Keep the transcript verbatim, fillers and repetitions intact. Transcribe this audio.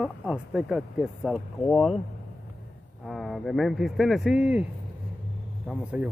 Azteca Quetzalcóatl de Memphis, Tennessee. Estamos ahí.